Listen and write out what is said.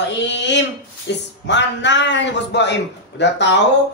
Boim, is mana ini Bos Boim? Udah tahu.